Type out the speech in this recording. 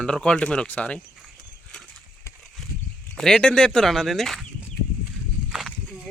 Under quality మీరు ఒకసారి. Rate ఎంత చెప్తున్నారు అన్నది?